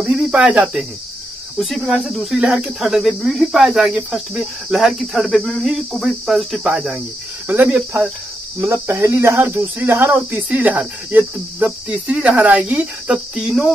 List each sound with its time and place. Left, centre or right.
0.0 s cricket: centre
1.6 s speech: centre
8.5 s speech: right; by 13.5 s centre
13.5 s speech: centre